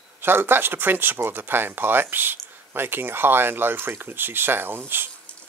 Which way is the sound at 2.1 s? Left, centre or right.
Right.